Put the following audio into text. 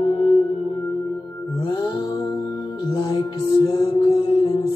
Round like a circle in a